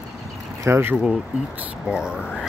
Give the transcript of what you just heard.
Casual Eats Bar.